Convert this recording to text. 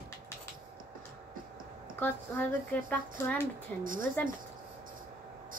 Got to get back to Emberton. Where's Emberton?